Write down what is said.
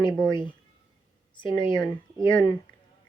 Boy. Sino yun? Yun.